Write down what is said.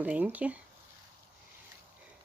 Маленькі.